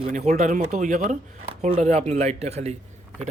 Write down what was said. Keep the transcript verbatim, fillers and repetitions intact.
মানে হোল্ডারের মতো ইয়ে করেন, হোল্ডারে আপনি লাইটটা খালি। এটা।